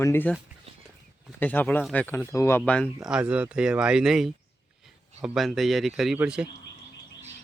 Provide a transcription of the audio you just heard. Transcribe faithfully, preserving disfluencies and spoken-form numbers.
મંડી છે ગાઈસ આપણે એકણ તો વાબાન આજ તૈયાર વાવી નહીં, વાબાની તૈયારી કરવી પડશે.